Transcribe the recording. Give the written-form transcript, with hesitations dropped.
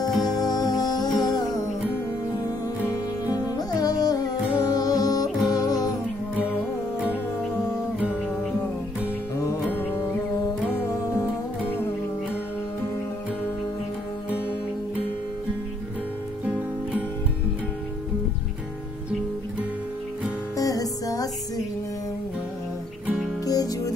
एहसास न हुआ कि।